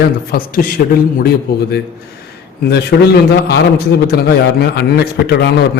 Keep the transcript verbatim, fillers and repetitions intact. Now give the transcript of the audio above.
அந்த first schedule முடிய போகுது. இந்த ஷெடியூல் வந்து ஆரம்பிச்சது பார்த்தீங்கன்னாக்கா யாருமே அன்எக்ஸ்பெக்டடான ஒரு.